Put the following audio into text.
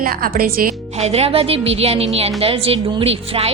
આપણે જે હૈદરાબાદી બિરયાનીની અંદર જે ડુંગળી ફ્રાય.